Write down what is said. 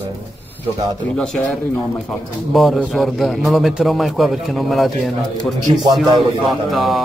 Giocatelo. Tripla Cherry non ho mai fatto. Borrelsword, non lo metterò mai qua perché non me la tiene. Fortissima, 50 euro l'ho fatta.